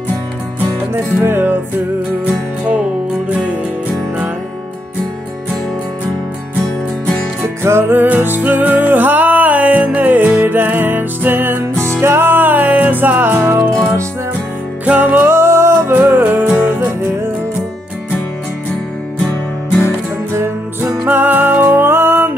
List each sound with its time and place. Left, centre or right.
0.9 s music: right
7.6 s music: right
14.9 s music: right
15.3 s music: right
16.0 s music: right
20.3 s music: right
21.0 s music: right